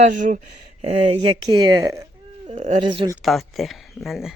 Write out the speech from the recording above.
Кажу, які результати в мене.